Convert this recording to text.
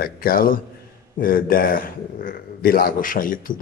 Kell, de világosan tud.